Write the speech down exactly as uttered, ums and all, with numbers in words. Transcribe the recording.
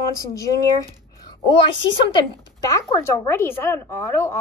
Swanson Junior Oh, I see something backwards already. Is that an auto?